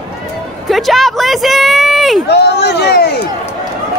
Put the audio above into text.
Good job, Lizzie! Go, Lizzie!